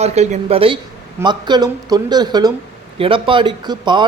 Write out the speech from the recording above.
என்பதை மக்களும் தொண்டர்களும் எடப்பாடிக்கு.